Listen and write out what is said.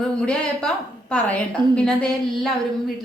കൂടി ആയപ്പോ പറയണ്ട. പിന്നെ അതേ എല്ലാവരും വീട്ടിൽ.